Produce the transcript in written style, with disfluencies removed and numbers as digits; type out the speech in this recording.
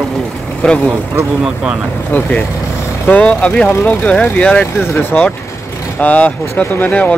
प्रभु। प्रभु Makwana. Okay, तो अभी हम लोग जो है we are at this resort. उसका तो मैंने।